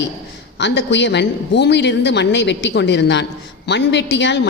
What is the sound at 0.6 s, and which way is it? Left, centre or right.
A woman's voice, left.